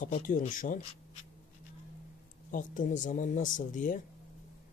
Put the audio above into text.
Kapatıyorum şu an. Baktığımız zaman nasıl diye.